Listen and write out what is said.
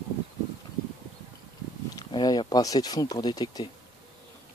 Et là, il n'y a pas assez de fond pour détecter.